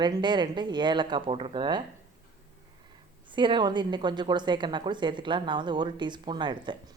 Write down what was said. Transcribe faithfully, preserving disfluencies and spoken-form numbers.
ரெண்டே ரெண்டு ஏலக்காய் போட்டிருக்கிறேன். சீரகம் வந்து இன்னும் கொஞ்சம் கூட சேர்க்கணுன்னா கூட சேர்த்துக்கலாம். நான் வந்து ஒரு டீஸ்பூன் நான் எடுத்தேன்.